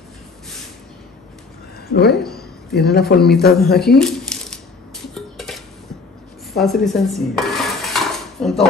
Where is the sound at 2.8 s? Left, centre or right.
Left.